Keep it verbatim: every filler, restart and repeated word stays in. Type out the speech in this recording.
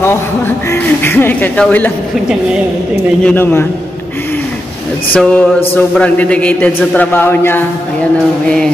Kakauwi lang po niya ngayon. Tingnan nyo naman. So, sobrang dedicated sa trabaho niya. Ayan o, eh.